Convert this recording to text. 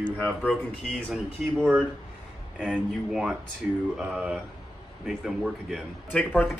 You have broken keys on your keyboard and you want to make them work again. Take apart the